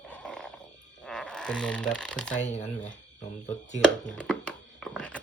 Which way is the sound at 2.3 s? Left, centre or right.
Left.